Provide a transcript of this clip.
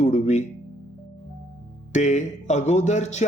तुडवी. ते अगोदरच्या.